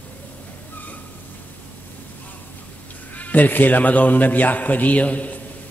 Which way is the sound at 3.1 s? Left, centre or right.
Left.